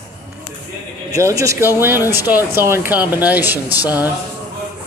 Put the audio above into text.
Joe, just go in and start throwing combinations, son.